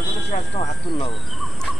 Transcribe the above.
ସେ ଆଜି ତମ ହାତରୁ ନବ।